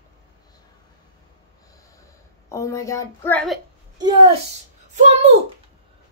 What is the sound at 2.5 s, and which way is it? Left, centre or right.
A woman's voice, centre.